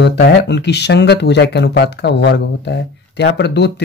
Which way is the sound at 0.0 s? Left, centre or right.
Left.